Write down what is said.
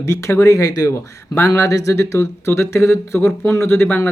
ভিক্ষা করেই খাইতে হইব। বাংলাদেশ যদি তোদের থেকে যদি তোর পণ্য যদি বাংলাদেশ।